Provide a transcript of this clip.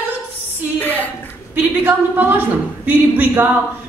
Все. Перебегал не положено? Перебегал.